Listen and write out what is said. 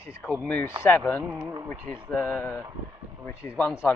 This is called Moo 7, which is one side.